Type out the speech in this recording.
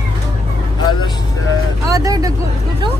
Halos Oh, there the gudo.